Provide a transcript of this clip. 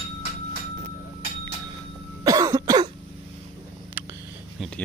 Ini dia.